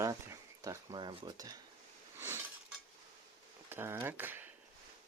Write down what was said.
Так має бути. Так.